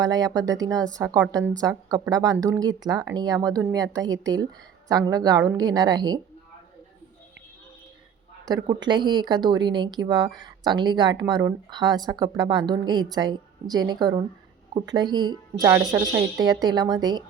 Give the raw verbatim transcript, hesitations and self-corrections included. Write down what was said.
मला या पद्धतीनं असा कॉटनचा कपडा बांधून घेतला आणि यामधून मी आता हे तेल चांगलं गाळून घेणार आहे. तर कुठल्याही एका दोरीने किंवा चांगली गाठ मारून हा असा कपडा बांधून घ्यायचा आहे, जेणेकरून कुठलंही जाडसर साहित्य या तेलामध्ये.